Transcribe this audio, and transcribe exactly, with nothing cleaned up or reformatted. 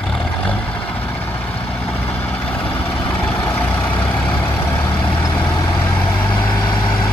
(no speech)